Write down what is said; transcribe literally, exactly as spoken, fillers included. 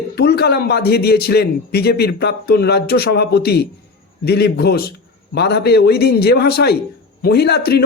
তুলকালাম বাঁধিয়ে দিয়েছিলেন বিজেপির প্রাক্তন রাজ্য সভাপতি দিলীপ ঘোষ। বাধা পেয়ে ওই দিন যে ভাষায় মহিলা তৃণ।